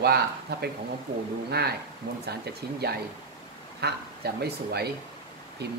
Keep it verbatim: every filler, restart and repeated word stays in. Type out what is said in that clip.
ว่าถ้าเป็นของหลวงปู่ดูง่ายมวลสารจะชิ้นใหญ่ พระจะไม่สวย พิมพ์